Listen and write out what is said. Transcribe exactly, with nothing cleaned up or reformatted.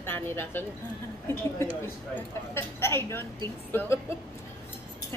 तानिरहेको छ कि। I don't think so.